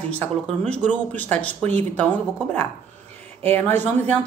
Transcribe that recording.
A gente está colocando nos grupos, está disponível, então eu vou cobrar. Nós vamos entrar.